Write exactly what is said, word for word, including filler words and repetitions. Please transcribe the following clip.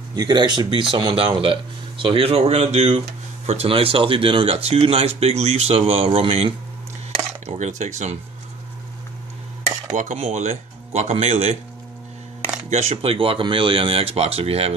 You could actually beat someone down with that. So here's what we're gonna do for tonight's healthy dinner. We got two nice big leaves of uh, romaine, and we're gonna take some guacamole, Guacamelee. You guys should play Guacamelee on the Xbox if you haven't.